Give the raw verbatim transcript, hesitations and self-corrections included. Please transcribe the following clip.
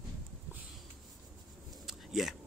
Yeah.